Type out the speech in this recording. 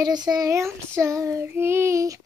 To say I'm sorry.